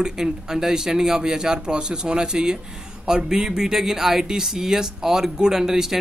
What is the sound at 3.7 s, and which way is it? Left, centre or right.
Speech, centre.